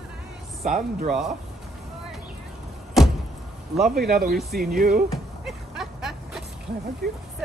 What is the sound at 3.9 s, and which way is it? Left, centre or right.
Speech, right.